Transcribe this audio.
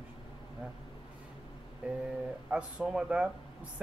né? A soma dá o